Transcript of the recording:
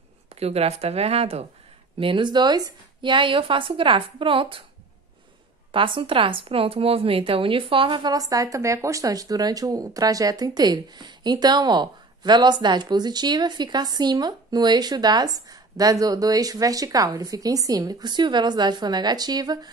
Porque o gráfico estava errado, ó. Menos 2, e aí eu faço o gráfico, pronto. Passo um traço, pronto, o movimento é uniforme, a velocidade também é constante durante o trajeto inteiro. Então, ó, velocidade positiva fica acima no eixo do eixo vertical, ele fica em cima. E se a velocidade for negativa,